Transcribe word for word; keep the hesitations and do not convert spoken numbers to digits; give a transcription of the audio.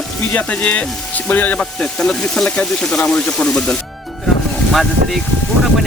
तुम्ही जे आता जे बळीराजा बघतायत, त्यांना तुम्ही सल्ला काय देऊ शकता रामाच्या प्रोडक्टबद्दल? मित्रांनो, माझं तर एक पूर्णपणे.